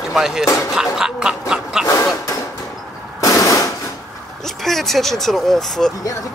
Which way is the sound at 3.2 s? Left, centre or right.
Left.